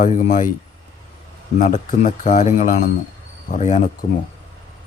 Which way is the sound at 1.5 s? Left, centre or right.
Left.